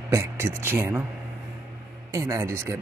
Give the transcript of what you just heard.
Back to the channel. And I just got